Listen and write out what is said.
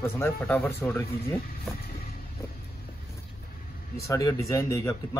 पसंद आए फटाफट से ऑर्डर कीजिए। ये साड़ी का डिज़ाइन देखिए आप कितना।